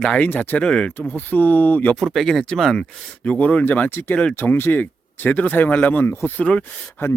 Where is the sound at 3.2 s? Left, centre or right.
Left.